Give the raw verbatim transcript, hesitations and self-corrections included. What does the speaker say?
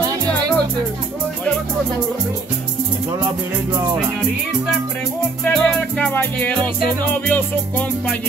Eso lo miré yo ahora. Señorita, pregúntele al caballero, su novio, su compañero.